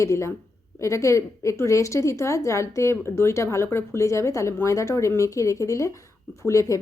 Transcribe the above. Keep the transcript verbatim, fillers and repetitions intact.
দিলাম। এটাকে একটু রেস্টে দিতে হয় যাতে দইটা ভালো করে ফুলে যাবে, তাহলে ময়দাটাও মেখে রেখে দিলে ফুলে ফেপে।